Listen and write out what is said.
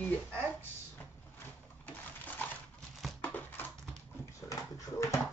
EX. Sorry, the trilogy.